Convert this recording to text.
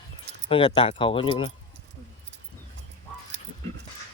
เพิ่นก็ตากข้าวกันอยู่เนาะ